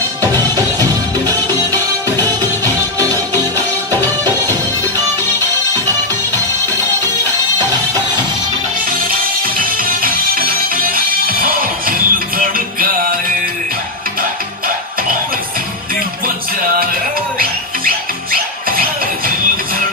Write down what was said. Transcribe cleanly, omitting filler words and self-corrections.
दिल धड़काए और सीटी बजाए। दिल।